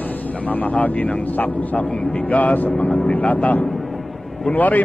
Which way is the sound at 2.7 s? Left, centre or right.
Left.